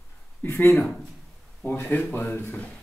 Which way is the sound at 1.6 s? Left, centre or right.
Left.